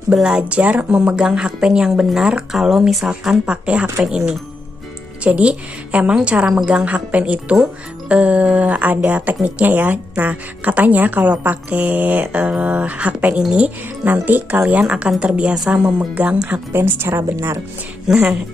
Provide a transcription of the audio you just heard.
Belajar memegang hakpen yang benar kalau misalkan pakai hakpen ini. Jadi emang cara megang hakpen itu ada tekniknya ya. Nah, katanya kalau pakai hakpen ini nanti kalian akan terbiasa memegang hakpen secara benar. Nah,